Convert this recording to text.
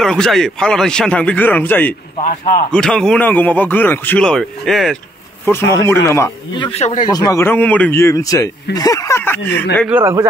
गोरानखौ जायो फाग्ला थां सियान थां बे गोरानखौ जायो। गोथांखौ होनांगौ माबा गोरानखौ सोलाबाय। ए ससमा हमहोदों नामा? ससमा गोथां हमहोदों बियो मिथिबाय। बे गोरानखौ।